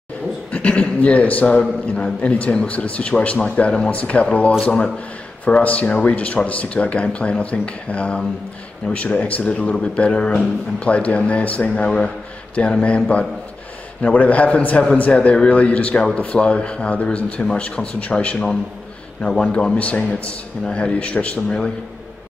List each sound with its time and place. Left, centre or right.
0.5 s speech: left